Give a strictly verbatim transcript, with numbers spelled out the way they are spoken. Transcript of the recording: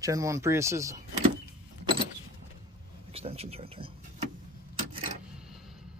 Gen one Priuses. Extensions right there.